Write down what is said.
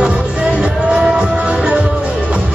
Say no, no.